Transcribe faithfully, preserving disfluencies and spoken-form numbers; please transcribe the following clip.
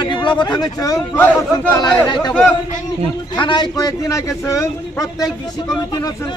Block thangoi chwng block chwng tala rinai tabuk। থানায় কয়েকদিন আগে chwng প্রত্যেক বিসি কমিটি no chwng।